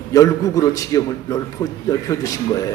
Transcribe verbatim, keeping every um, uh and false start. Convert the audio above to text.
열국으로 지경을 넓혀, 넓혀주신 거예요.